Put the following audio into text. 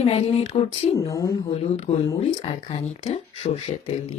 Marinate করছি নুন, হলুদ, গোলমরিচ আর খানিকটা সর্ষের তেল দিয়ে।